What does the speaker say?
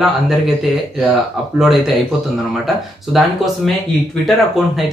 అందరికైతే upload అయితే అయిపోతుంది అనమాట. సో దానికోసమే ఈ ట్విట్టర్ అకౌంట్ అయితే